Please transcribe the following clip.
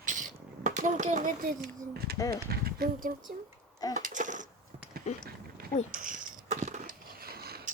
อุ้ย